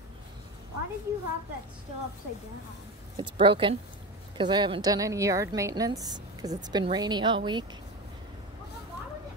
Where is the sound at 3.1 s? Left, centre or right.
Centre.